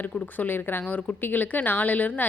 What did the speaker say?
கொடுக்க சொல்லியிருக்கிறாங்க. ஒரு குட்டிகளுக்கு 4லேருந்து.